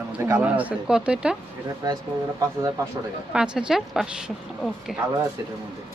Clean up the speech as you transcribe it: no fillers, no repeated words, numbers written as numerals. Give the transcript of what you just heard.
মধ্যে কালার আছে। কত এটা? এটার প্রাইস পড়বে 5500 টাকা। 5500, ওকে। কালার আছে এটার মধ্যে।